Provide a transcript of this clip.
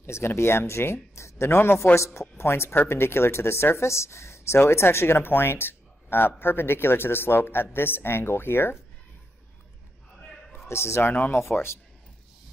Is going to be mg. The normal force points perpendicular to the surface, so it's actually going to point perpendicular to the slope at this angle here. This is our normal force.